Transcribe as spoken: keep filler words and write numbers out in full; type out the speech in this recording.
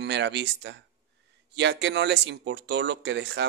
Primera vista, ya que no les importó lo que dejaba.